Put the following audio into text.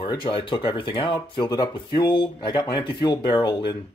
I took everything out, filled it up with fuel. I got my empty fuel barrel in.